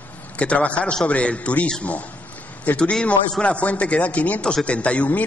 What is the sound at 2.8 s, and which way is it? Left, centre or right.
A man's voice, centre.